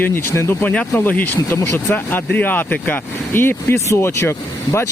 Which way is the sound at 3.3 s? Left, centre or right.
Left.